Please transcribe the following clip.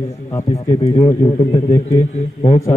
आप इसके video YouTube पे देख के बहुत सारे।